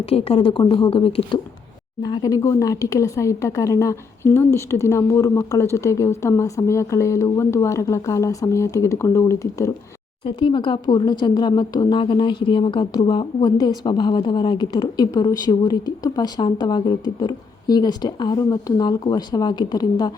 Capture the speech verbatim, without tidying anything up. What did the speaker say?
ಕರೆದುಕೊಂಡು ಹೋಗಬೇಕಿತ್ತು. ನಾಗನಿಗೂ ನಾಟಿ ಕೆಲಸ ಇದ್ದ ಕಾರಣ ಇನ್ನೊಂದಿಷ್ಟು ದಿನ ಮೂರು ಮಕ್ಕಳ ಜೊತೆಗೂ ತಮ್ಮ ಸಮಯ ಕಳೆಯಲು ಒಂದು ವಾರಗಳ ಕಾಲ ಸಮಯ ತೆಗೆದುಕೊಂಡು ಉಳಿದಿದ್ದರು. ಸತಿ ಮಗ ಪೂರ್ಣಚಂದ್ರ ಮತ್ತು ನಾಗನ ಹಿರಿಯ ಮಗ ಧ್ರುವ ಒಂದೇ ಸ್ವಭಾವದವರಾಗಿದ್ದರು. ಇಬ್ಬರೂ ಶಿವು ರೀತಿ ತುಂಬ ಶಾಂತವಾಗಿರುತ್ತಿದ್ದರು. ಈಗಷ್ಟೇ ಆರು ಮತ್ತು ನಾಲ್ಕು ವರ್ಷವಾಗಿದ್ದರಿಂದ.